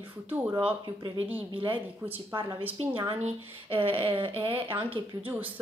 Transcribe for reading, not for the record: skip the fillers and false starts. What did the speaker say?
Il futuro più prevedibile di cui ci parla Vespignani è anche più giusto.